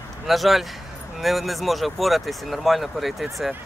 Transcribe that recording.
На жаль, не зможе впоратись і нормально перейти це.